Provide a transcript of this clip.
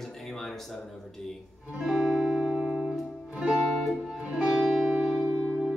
An A minor 7 over D.